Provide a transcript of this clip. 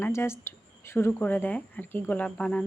Just শুরু করে দেয় আর কি গোলাপ বানানো।